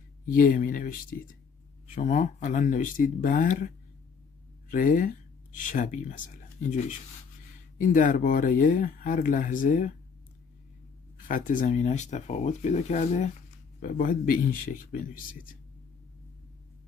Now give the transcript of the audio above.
یه می نوشتید. شما الان نوشتید بر ر شبی مثلا، اینجوری شد. این درباره هر لحظه خط زمینش تفاوت پیدا کرده و باید به این شکل بنویسید.